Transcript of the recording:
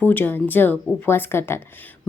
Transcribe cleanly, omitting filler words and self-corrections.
पूजन, जप, उपवास करतात.